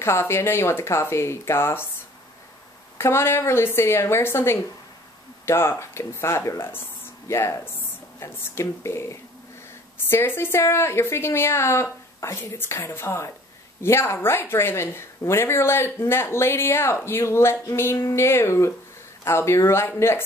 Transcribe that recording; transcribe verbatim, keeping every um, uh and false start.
Coffee. I know you want the coffee, Goths. Come on over, Lucidia, and wear something dark and fabulous. Yes, and skimpy. Seriously, Sarah? You're freaking me out. I think it's kind of hot. Yeah, right, Draven. Whenever you're letting that lady out, you let me know. I'll be right next.